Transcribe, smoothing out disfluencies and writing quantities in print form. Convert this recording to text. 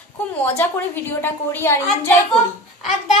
খুব মজা করে ভিডিওটা করি আর এনজয় করি। আর।